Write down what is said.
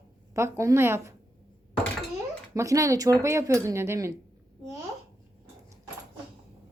Bak onunla yap. Ne? Makineyle çorba yapıyordun ya demin. Ne?